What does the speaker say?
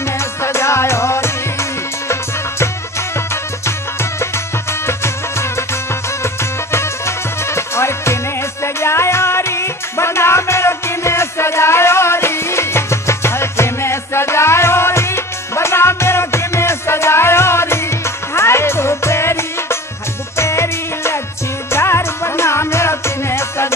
सजायो री। और किने सजायो री बना मेरो किने सजायो री, किने सजायो री बना मेरो किने सजायो री। हाय दोपहरी लच्छीदार बना मेरा किने।